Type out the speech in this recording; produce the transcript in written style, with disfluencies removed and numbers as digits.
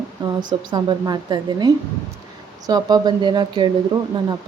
ಸೊಪ್ಪು ಸಾಂಬಾರು ಮಾಡ್ತಾಯಿದ್ದೀನಿ. ಸೊ ಅಪ್ಪ ಬಂದೇನೋ ಕೇಳಿದ್ರು, ನಾನು ಅಪ್ಪ.